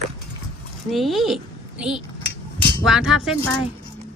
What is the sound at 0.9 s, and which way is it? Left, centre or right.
Speech, centre.